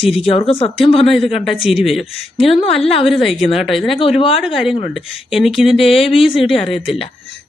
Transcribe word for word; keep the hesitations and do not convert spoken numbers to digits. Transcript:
ചിരിക്കും. അവർക്ക് സത്യം പറഞ്ഞാൽ ഇത് കണ്ടാൽ ചിരി വരും. ഇങ്ങനെയൊന്നും അല്ല അവർ തയ്ക്കുന്നത് കേട്ടോ. ഇതിനൊക്കെ ഒരുപാട് കാര്യങ്ങളുണ്ട്. എനിക്കിതിന്റെ A B C D അറിയത്തില്ല.